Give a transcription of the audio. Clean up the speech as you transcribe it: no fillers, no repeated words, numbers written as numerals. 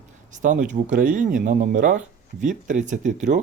стануть в Україні на номерах від 33.